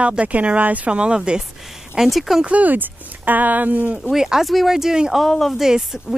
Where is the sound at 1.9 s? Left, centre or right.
Centre.